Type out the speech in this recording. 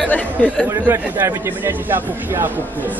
Only breadfruit everything, but then she cook, she cook too.